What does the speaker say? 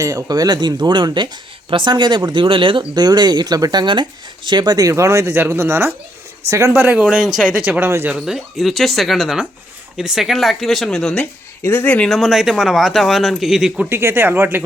ఒకవేళ దీని దూడే ఉంటే ప్రస్తుతానికి అయితే ఇప్పుడు దూడే లేదు. దూడే ఇట్లా పెట్టంగానే షేప్ అయితే ఇవ్వడం అయితే జరుగుతుందన్న. సెకండ్ బర్రె గురించి అయితే చెప్పడం అయితే జరుగుతుంది. ఇది వచ్చేసి సెకండ్ అన్న. ఇది సెకండ్ యాక్టివేషన్ మీద ఉంది. ఇదైతే నిన్న మొన్న అయితే మన వాతావరణానికి ఇది కుట్టికైతే అలవాటు.